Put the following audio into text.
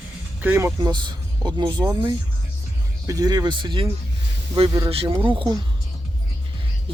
Клімат у нас однозонний, підігріви сидінь, вибір режиму руху.